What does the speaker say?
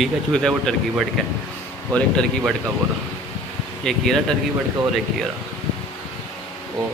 का चूज़ा है वो टर्की बर्ड का है, और एक टर्की बर्ड का वो रहा, एक ये रहा टर्की बर्ड का और एक ये रहा। वो।